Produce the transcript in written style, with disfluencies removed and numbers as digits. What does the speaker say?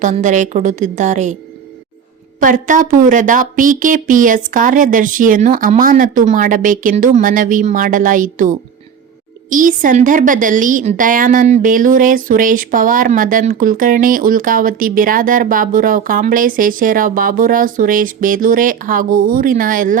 ತೊಂದರೆ ಕೊಡುತ್ತಿದ್ದಾರೆ. ಪರ್ತಾಪುರದ ಪಿಕೆಪಿಎಸ್ ಕಾರ್ಯದರ್ಶಿಯನ್ನು ಅಮಾನತು ಮಾಡಬೇಕೆಂದು ಮನವಿ ಮಾಡಲಾಯಿತು. ಈ ಸಂದರ್ಭದಲ್ಲಿ ದಯಾನಂದ್ ಬೇಲೂರೆ, ಸುರೇಶ್ ಪವಾರ್, ಮದನ್ ಕುಲಕರ್ಣಿ, ಉಲ್ಕಾವತಿ ಬಿರಾದರ್, ಬಾಬುರಾವ್ ಕಾಂಬ್ಳೆ, ಶೇಷರಾವ್ ಬಾಬುರಾವ್, ಸುರೇಶ್ ಬೇಲೂರೆ ಹಾಗೂ ಊರಿನ ಎಲ್ಲ.